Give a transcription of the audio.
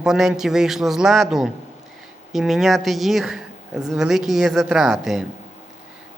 Компонентів вийшло з ладу, і міняти їх великі є затрати.